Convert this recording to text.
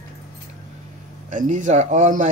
And these are all my